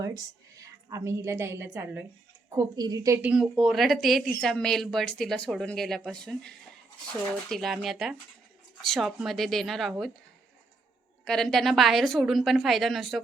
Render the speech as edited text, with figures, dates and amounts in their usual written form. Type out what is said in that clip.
Birds आम्ही हिला द्यायला चाललो आहे. खूप इरिटेटिंग ओरडते तिचा मेल बर्ड्स तिला सोडून गेल्यापासून. सो तिला आम्ही आता शॉपमध्ये देणार आहोत, कारण त्यांना बाहेर सोडून पण फायदा नसतो.